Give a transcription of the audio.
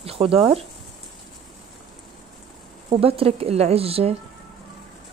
الخضار، وبترك العجة.